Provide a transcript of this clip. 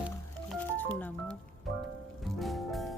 두충나무.